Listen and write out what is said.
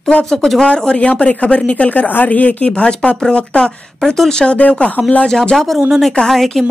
तो आप सबको जोहार। और यहाँ पर एक खबर निकल कर आ रही है कि भाजपा प्रवक्ता प्रतुल सहदेव का हमला, जहाँ पर उन्होंने कहा है कि